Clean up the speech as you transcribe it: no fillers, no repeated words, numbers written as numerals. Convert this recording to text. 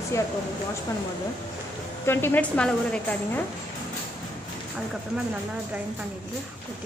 ஈஸியாக இருக்கும் உங்களுக்கு வாஷ் பண்ணும்போது. 20 மினிட்ஸ் மேலே ஊற வைக்காதீங்க. அதுக்கப்புறமா அதை நல்லா ட்ரைன் பண்ணிட்டு கொட்டி.